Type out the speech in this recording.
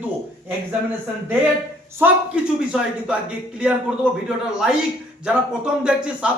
Examination date সব কিছু বিষয়ে কিন্তু আজকে ক্লিয়ার করে দেবো। ভিডিওটা লাইক, যারা প্রথম দেখছি।